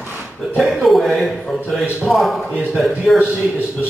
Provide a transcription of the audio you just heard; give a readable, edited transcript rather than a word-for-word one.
The takeaway from today's talk is that DRC is the